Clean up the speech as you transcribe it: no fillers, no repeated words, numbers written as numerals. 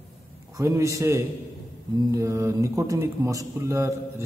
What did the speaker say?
When we say nicotinic muscular